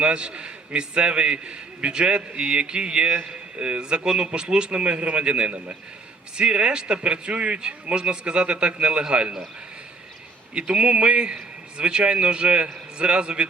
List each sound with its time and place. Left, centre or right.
0.0 s a man's voice: right
6.3 s a man's voice: right
10.5 s a man's voice: right